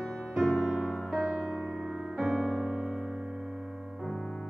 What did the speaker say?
(no speech)